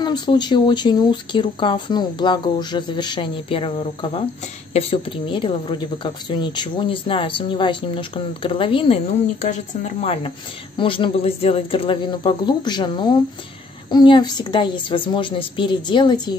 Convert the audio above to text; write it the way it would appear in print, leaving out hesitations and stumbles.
Данном случае очень узкий рукав, ну, благо уже завершение первого рукава. Я все примерила, вроде бы как все ничего, не знаю, сомневаюсь немножко над горловиной, но мне кажется, нормально. Можно было сделать горловину поглубже, но у меня всегда есть возможность переделать ее.